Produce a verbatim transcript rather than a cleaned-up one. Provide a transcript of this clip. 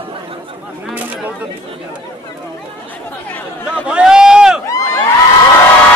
ल भयो।